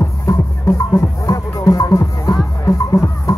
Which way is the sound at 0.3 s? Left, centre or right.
Left.